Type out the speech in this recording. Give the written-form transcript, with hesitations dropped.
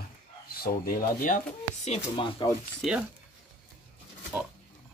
Soldei lá dentro, é simples, uma cal de serra. Ó.